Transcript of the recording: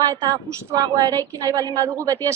Eta justuagoa eraiki nahi baldin badugu, beti.